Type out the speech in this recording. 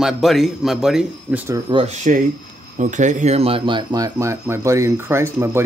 My buddy, Mr. Rashay, okay, here, my buddy in Christ, my buddy.